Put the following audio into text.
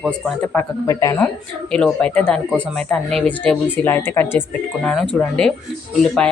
పోసుకొని అయితే పక్కకు పెట్టాను. ఈ లోపు అయితే దానికోసం అయితే అన్ని వెజిటేబుల్స్ ఇలా అయితే కట్ చేసి పెట్టుకున్నాను. చూడండి, ఉల్లిపాయ.